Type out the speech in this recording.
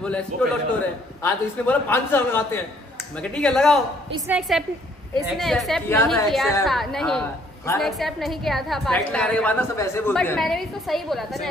बोला SPO.store है। हाँ तो इसने बोला 500 लगाते हैं, मैं कहा ठीक है लगाओ। इसने एक्सेप्ट नहीं किया था, नहीं इसने एक्सेप्ट नहीं किया था। लगाने के बाद ना सब ऐसे बोलते हैं। बट मैंने भी इसको सही बोला था ना।